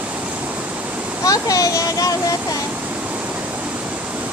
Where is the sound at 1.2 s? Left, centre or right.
Left.